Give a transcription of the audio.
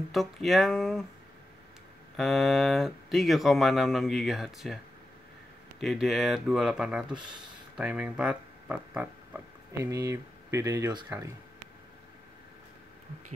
Untuk yang 3,66 GHz ya. DDR2 800 timing 4 4 4 4. Ini bedanya jauh sekali. Oke.